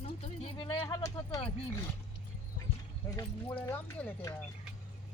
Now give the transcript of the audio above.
ही बी लय हलत होत ही बी. त्याच्या मुळे लांब गेले त्या.